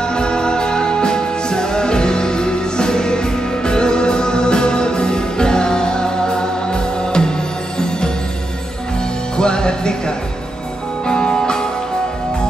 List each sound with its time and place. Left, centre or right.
0.0 s music: left
9.4 s music: left